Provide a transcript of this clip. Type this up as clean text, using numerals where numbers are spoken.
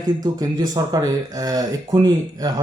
কিন্তু কেন্দ্রীয় সরকারের এক্ষুনি।